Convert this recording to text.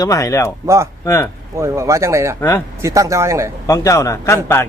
มาให้แล้ว บ่ เออ โอ้ยว่าจังไหนน่ะ ฮะ สิตั้งใจว่าจังไหน ของเจ้าน่ะขั้นปาก